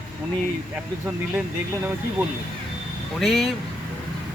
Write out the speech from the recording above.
উনি অ্যাপ্লিকেশন নিলেন, দেখলেন এবং কি বললেন? উনি।